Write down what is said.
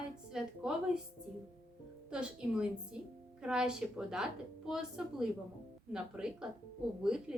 Святковий стіл. Тож і млинці краще подати по-особливому, наприклад, у вигляді.